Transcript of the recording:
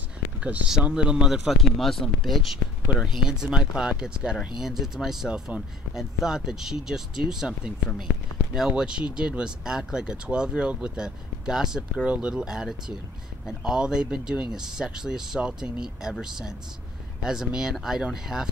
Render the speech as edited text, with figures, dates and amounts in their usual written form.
Because some little motherfucking Muslim bitch put her hands in my pockets, got her hands into my cell phone, and thought that she'd just do something for me. No, what she did was act like a 12-year-old with a gossip girl little attitude. And all they've been doing is sexually assaulting me ever since. As a man, I don't have